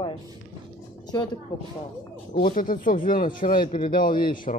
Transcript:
Чего ты покупал? Вот этот сок зеленый вчера я передал вечером.